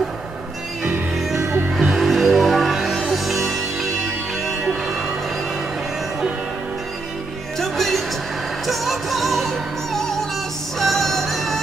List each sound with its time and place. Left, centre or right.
1.4 s music: right
1.8 s music: centre
7.5 s music: centre